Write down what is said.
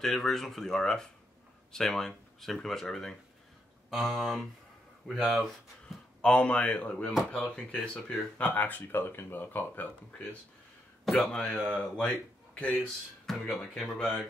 Updated version for the RF. Same line, same pretty much everything. We have all my, like, we have my Pelican case up here. Not actually Pelican, but I'll call it Pelican case. We got my light case, then we got my camera bag.